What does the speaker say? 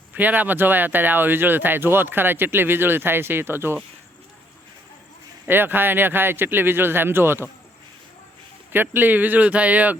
ફેરામાં જવાય અત્યારે આવા વીજળી થાય. જુઓ જ ખરા કેટલી વીજળી થાય છે એ તો જુઓ. એ ખાય ને એ ખાય, કેટલી વીજળી થાય એમ જુઓ તો કેટલી વીજળી થાય એક.